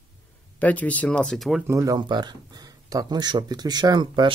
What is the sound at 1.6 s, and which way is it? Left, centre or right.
Speech, centre.